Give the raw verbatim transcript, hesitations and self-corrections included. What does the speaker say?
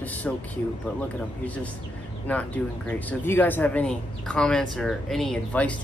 Just so cute, but look at him. He's just not doing great. So if you guys have any comments or any advice